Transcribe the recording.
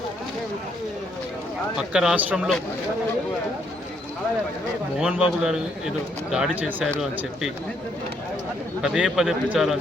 పక్క రాష్ట్రంలో మోహన్ బాబు గారు ఏదో దాడి చేశారు అని చెప్పి పదే పదే ప్రచారాలు.